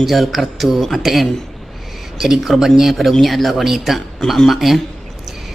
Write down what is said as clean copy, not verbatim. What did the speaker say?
Menjual kartu ATM. Jadi korbannya pada umumnya adalah wanita, emak-emak ya.